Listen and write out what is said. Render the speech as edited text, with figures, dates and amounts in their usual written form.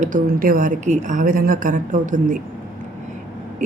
ఉంటే వారికి ఆ విధంగా కనెక్ట్ అవుతుంది.